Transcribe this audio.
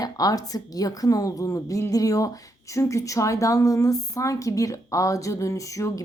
Artık yakın olduğunu bildiriyor. Çünkü çaydanlığınız sanki bir ağaca dönüşüyor gibi.